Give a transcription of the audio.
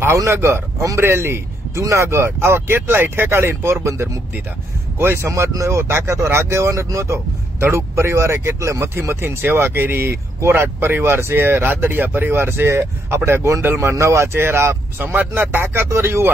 ભાવનગર, અમરેલી, જુનાગઢ આવા કેટલાય ઠેકાણીને પોરબંદર મૂકી દીધા. કોઈ સમાજનો એવો તાકાતવર આગેવાન જ નહોતો. ધડુક પરિવારે કેટલે મથી મથીને સેવા કરી. કોરાટ પરિવાર છે, રાદડિયા પરિવાર છે, આપણે ગોંડલમાં નવા ચહેરા, સમાજના તાકાતવર યુવાન.